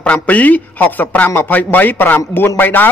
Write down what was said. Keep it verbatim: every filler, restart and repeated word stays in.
ប្រាំពីរ ហុកសិបប្រាំ ម្ភៃបី ប្រាំបួន បីដើម។